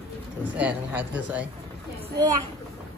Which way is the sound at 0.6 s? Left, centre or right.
Centre.